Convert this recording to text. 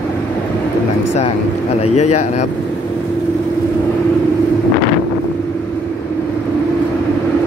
กำลังสร้างอะไรเยอะแยะนะครับ